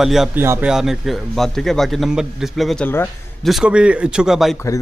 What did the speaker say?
वाली आपकी यहाँ पे आने के बाद, ठीक है। बाकी नंबर डिस्प्ले पे चल रहा है, जिसको भी इच्छुक है बाइक खरीद।